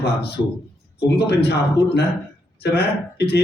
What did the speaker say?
ความสุข ผมก็เป็นชาวพุทธนะ ใช่ไหมพี่ทิ